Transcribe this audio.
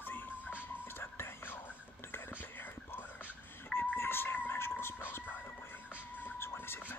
Is that Daniel, the guy that played Harry Potter? It is magical spells, by the way. So when they say